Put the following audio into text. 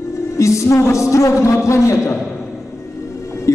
И снова вздрогнула планета.